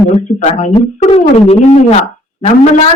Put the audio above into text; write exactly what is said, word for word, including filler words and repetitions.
யோசிச்சு பாருங்க. இப்படி ஒரு எளிமையா நம்மளால.